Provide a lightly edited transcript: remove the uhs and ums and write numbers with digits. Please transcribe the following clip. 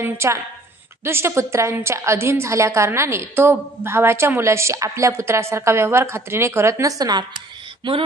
दुष्ट पुत्रांच्या अधीन झाल्याकारणाने तो भावाच्या मुलाशी आपल्या पुत्रासारखा व्यवहार खात्रीने करत नसणार. म्हणून.